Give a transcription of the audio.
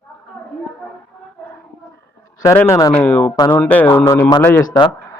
సరే నాన్న, నువ్వు పని ఉంటే ఉండు, నేను మళ్ళీ చేస్తా.